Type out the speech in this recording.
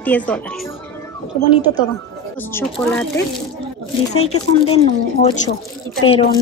10 dólares. Qué bonito todo. Los chocolates. Dice ahí que son de 8, pero